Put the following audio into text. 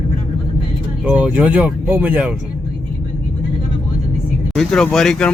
તો જોજો, બહુ મજા આવશે. મિત્રો, પરિક્રમા.